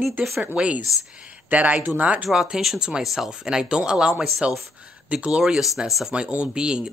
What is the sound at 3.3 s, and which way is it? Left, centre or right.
Speech, centre.